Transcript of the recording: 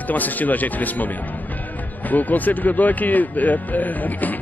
Estão assistindo a gente nesse momento. O conselho que eu dou é que